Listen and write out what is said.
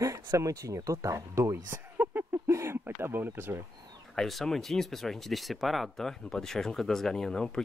Samantinha, total, 2. Mas tá bom, né, pessoal? Aí os samantinhos, pessoal, a gente deixa separado, tá? Não pode deixar junto das galinhas não, porque